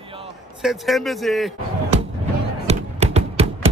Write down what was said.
September's here.